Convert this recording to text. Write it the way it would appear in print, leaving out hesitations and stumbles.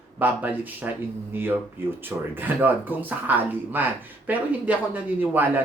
Babalik siya in near future. Ganon, kung sakali man. Pero hindi ako naniniwala.